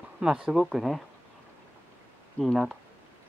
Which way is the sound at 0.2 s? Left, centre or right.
Centre.